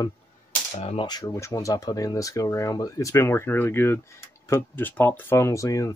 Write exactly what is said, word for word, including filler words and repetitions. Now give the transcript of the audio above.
Uh, I'm not sure which ones I put in this go round, but it's been working really good. Put just pop the funnels in.